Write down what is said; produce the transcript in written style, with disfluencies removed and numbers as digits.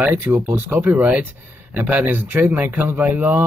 Right to oppose copyright and patents and trademark comes by law.